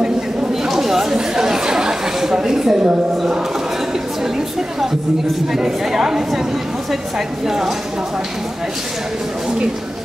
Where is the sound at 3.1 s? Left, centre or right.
Centre.